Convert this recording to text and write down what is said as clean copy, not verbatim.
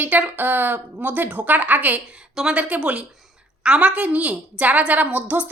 এইটার মধ্যে ঢোকার আগে তোমাদেরকে বলি, আমাকে নিয়ে যারা যারা মধ্যস্থ।